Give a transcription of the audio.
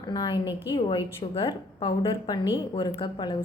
நான் இன்றைக்கி white sugar powder பண்ணி 1 கப் அளவு.